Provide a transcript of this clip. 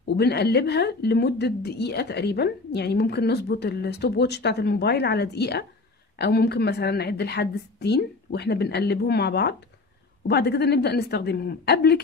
وبنقلبها لمدة دقيقة تقريبا. يعني ممكن نظبط ال stopwatch بتاعت الموبايل على دقيقة، أو ممكن مثلا نعد لحد 60 وإحنا بنقلبهم مع بعض، وبعد كده نبدأ نستخدمهم. قبل.